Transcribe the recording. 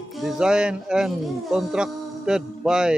Designed and contracted by